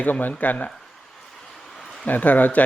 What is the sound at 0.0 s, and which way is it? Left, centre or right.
Speech, left.